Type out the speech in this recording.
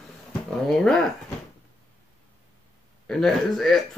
All right. And that is it.